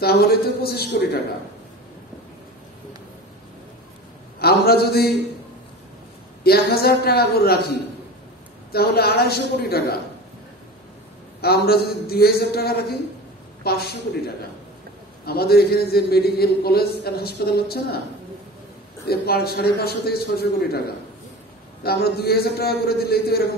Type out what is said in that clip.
তাহলে তো 25 কোটি টাকা। আমরা যদি 1000 টাকা করে রাখি তাহলে 250 কোটি টাকা। আমরা যদি 2000 টাকা রাখি 500 কোটি টাকা। আমাদের এখানে যে মেডিকেল কলেজ আর হাসপাতাল হচ্ছে না, 550 থেকে 600 কোটি টাকা। তা আমরা 2000 টাকা করে দিলেই তো এরকম।